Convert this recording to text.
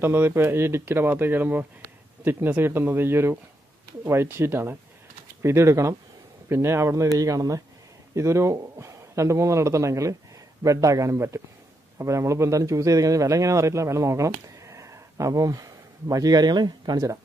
കിട്ടുന്നത് ഇപ്പോൾ ഈ ഡിക്കിയുടെ ഭാഗത്തേക്ക് വരുമ്പോൾ തിക്നെസ് കിട്ടുന്നത് ഈ ഒരു വൈറ്റ് ഷീറ്റാണ്. അപ്പോൾ ഇതെടുക്കണം. പിന്നെ അവിടുന്ന് ഇത് ഈ കാണുന്ന ഇതൊരു 2-3 എടുത്തിട്ടുണ്ടെങ്കിൽ ബെഡാക്കാനും പറ്റും. അപ്പോൾ നമ്മളിപ്പോൾ എന്തായാലും ചൂസ് ചെയ്ത് കഴിഞ്ഞാൽ വില എങ്ങനെയാണെന്ന് അറിയില്ല, വില നോക്കണം. അപ്പം ബാക്കി കാര്യങ്ങൾ കാണിച്ചു തരാം.